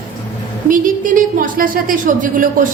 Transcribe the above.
Minute তিনেক মশলার সাথে সবজিগুলো কষিয়ে।